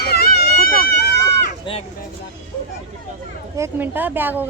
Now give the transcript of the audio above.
कुठं? एक minute, bag.